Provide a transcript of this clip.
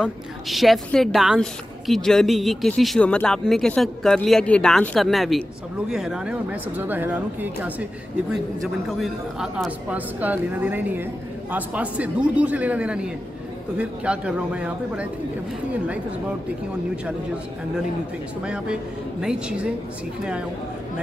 Chef से dance की journey ये कैसी शुरू, मतलब आपने कैसा कर लिया कि डांस करना है अभी? सब लोग ये हैरान हैं और मैं सबसे ज़्यादा हैरान हूँ कि ये क्या से, ये कोई जब इनका कोई आसपास का लेना देना ही नहीं है, आसपास से दूर दूर से लेना देना नहीं है, तो फिर क्या कर रहा हूँ मैं यहाँ पे। But I think everything in life is about taking on new challenges and learning new things. तो मैं यहाँ पे नई चीज़ें सीखने आया हूँ।